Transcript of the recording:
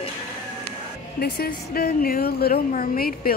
This is the new Little Mermaid building.